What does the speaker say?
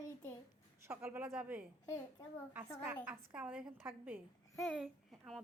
সকালবেলা যাবে? হ্যাঁ, যাবো। আজকে আমাদের এখানে থাকবে? হ্যাঁ। আমার।